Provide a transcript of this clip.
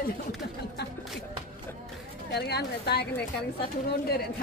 Karing anu, taek nih, karing satu ronde deh.